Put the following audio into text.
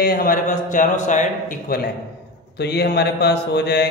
हमारे पास चारों side equal हैं, तो ये हमारे पास हो जाएगा।